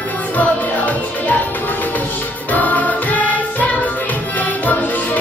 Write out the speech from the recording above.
Słodkie oczy jak mój miś. Może się uśmiechnie, może się.